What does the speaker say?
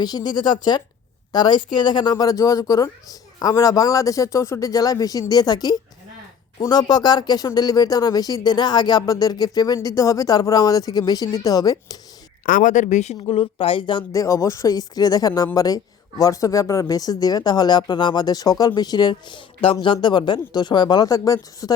Machine নিতে চাচ্ছেন তারা স্ক্রিনে দেখা নাম্বারে যোগাযোগ করুন। আমরা বাংলাদেশের 64 জেলায় মেশিন দিয়ে থাকি। কোনো প্রকার ক্যাশ অন ডেলিভারিতে আমরা মেশিন দিই না, আগে আপনাদেরকে পেমেন্ট দিতে হবে, তারপর আমাদের থেকে মেশিন নিতে হবে। আমাদের মেশিনগুলোর প্রাইস জানতে অবশ্যই স্ক্রিনে দেখা নাম্বারে হোয়াটসঅ্যাপে আপনারা মেসেজ দিবেন, তাহলে আপনারা আমাদের সকল মেশিনের দাম জানতে পারবেন। তো সবাই ভালো থাকবেন, সুস্থ থাকবেন।